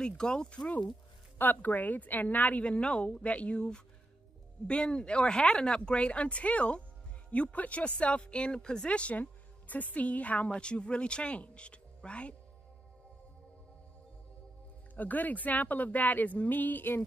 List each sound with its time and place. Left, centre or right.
0.0 s speech: centre
1.4 s speech: left
2.6 s speech: left
15.0 s speech: left